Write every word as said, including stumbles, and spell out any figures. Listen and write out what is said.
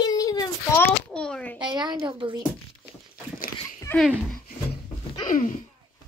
Didn't even fall for it. I, I don't believe. Mm. Mm.